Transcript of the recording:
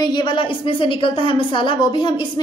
ये वाला इसमें से निकलता है मसाला, वो भी हम इसमें।